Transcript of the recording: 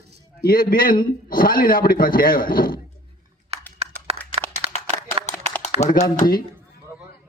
એ બેન સાલીને આપણી પાસે આવ્યા છે. વડગામથી.